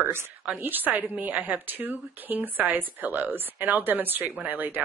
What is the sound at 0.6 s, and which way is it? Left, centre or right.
A woman's voice, right.